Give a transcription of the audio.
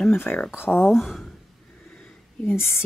If I recall, you can see.